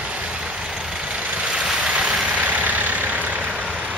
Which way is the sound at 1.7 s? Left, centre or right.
Right.